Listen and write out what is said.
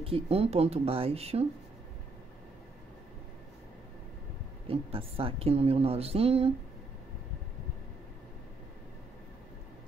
Aqui um ponto baixo. Tem que passar aqui no meu nozinho.